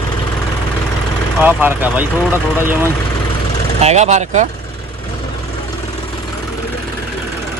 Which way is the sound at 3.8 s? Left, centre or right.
Centre.